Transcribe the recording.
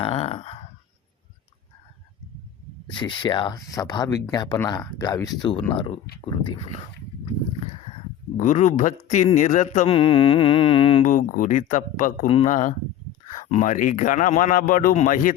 శిష్య సభా విజ్ఞాపన గావిస్తూ ఉన్నారు గురుదేవులు. గురుభక్తి నిరతంబు గురి తప్పకున్నా మరి గణమనబడు మహి.